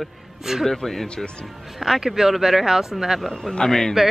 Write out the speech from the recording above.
It was definitely interesting. I could build a better house than that, but with my bare